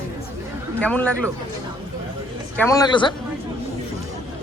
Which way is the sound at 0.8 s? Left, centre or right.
Centre.